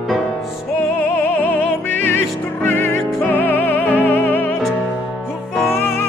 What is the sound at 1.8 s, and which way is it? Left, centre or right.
Music, left.